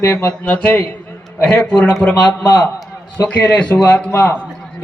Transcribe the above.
બે મત નથી. હે પૂર્ણ પરમાત્મા, સુખી રે સુઆત્મા.